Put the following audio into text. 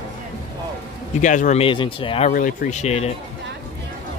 You guys were amazing today. I really appreciate it.